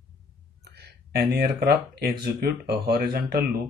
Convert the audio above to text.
An aircraft execute a horizontal loop.